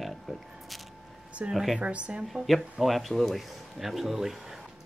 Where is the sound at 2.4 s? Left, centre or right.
Centre.